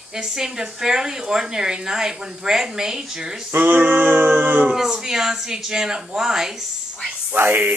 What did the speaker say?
It seemed a fairly ordinary night when Brad Majors, Boo! His fiancée Janet Weiss,